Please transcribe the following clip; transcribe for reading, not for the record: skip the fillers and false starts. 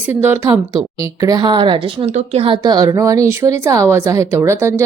इंदोर थांबतो. इकडे हा राजेश म्हणतो की हा तर अर्णव आणि ईश्वरीचा आवाज आहे. तेवढ्यात अंजली.